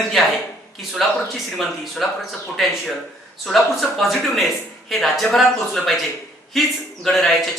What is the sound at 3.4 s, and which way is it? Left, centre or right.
Speech, centre.